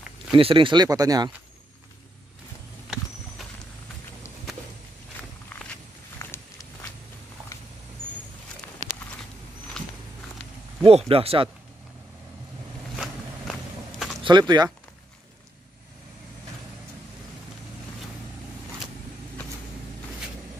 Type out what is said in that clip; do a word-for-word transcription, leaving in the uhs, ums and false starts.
Ini sering selip katanya. Wah, dahsyat. Selip tuh ya.